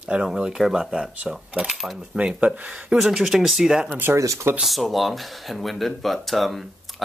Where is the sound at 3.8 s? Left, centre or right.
Right.